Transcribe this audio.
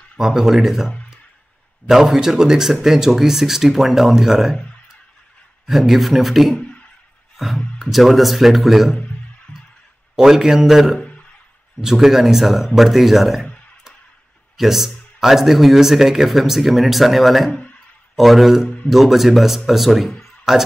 वहाँ पे हॉलीडे था। डाउ फ्यूचर को देख सकते हैं जो कि 60 पॉइंट डाउन दिखा रहा है। गिफ्ट निफ्टी जबरदस्त फ्लैट खुलेगा। ऑयल के अंदर झुकेगा नहीं साला, बढ़ते ही जा रहा है। यस, आज देखो यूएसए का एक एफओएमसी के मिनट्स आने वाले हैं और 2 बजे बस, सॉरी आज।